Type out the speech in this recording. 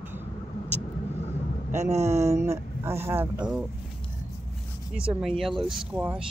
And then I have, oh, these are my yellow squash.